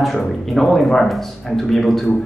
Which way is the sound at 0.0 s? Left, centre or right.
Centre.